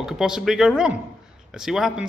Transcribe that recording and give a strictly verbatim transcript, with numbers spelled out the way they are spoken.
What could possibly go wrong? Let's see what happens.